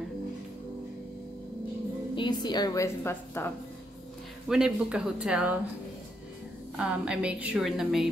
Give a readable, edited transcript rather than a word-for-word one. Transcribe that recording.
Yung CR with bathtub. When I book a hotel, I make sure na may